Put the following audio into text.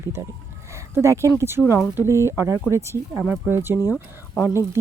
ভিতরে। তো দেখেন কিছু রং তুলি অর্ডার করেছি, আমার প্রয়োজনীয়। অনেক।